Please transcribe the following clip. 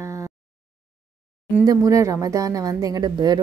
இந்த முறை ரமதானை வந்து எங்களோட பேர்ட்.